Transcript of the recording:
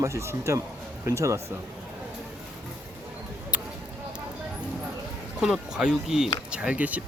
맛이 진짜 괜찮았어. 코코넛 과육이 잘게.